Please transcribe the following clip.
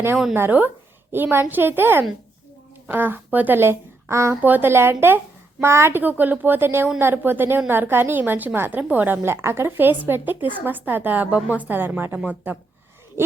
ఉన్నారు. ఈ మనిషి అయితే పోతలే పోతలే అంటే మాటికి ఒకళ్ళు పోతూనే ఉన్నారు, పోతూనే ఉన్నారు. కానీ ఈ మనిషి మాత్రం పోవడంలే. అక్కడ ఫేస్ పెడితే క్రిస్మస్ తాత బొమ్మ వస్తుంది అనమాట మొత్తం.